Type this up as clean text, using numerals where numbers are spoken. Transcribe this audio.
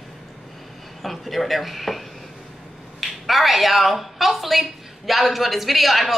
I'm gonna put it right there. All right, y'all. Hopefully y'all enjoyed this video. I know